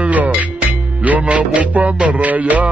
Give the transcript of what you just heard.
Negra y una bufanda rayada.